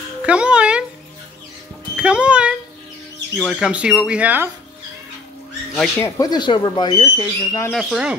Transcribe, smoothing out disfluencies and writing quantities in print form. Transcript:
Come on. Come on. You want to come see what we have? I can't put this over by your cage. There's not enough room.